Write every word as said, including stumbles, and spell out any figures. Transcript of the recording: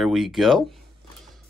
There we go.